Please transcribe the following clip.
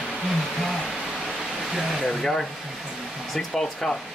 There we go. 6 bolts cut.